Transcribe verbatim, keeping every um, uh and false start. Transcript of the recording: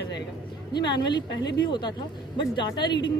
जाएगा। ये मैनुअली पहले भी होता था, but data reading.